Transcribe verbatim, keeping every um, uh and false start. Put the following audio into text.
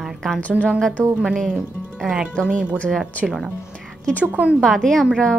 আর কাঞ্চনজঙ্ঘা তো মানে একদমই বোঝা যাচ্ছিল না। কিছুক্ষণ বাদে আমরা।